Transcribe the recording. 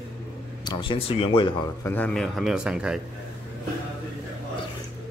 好，先吃原味的好了，反正还没有散开。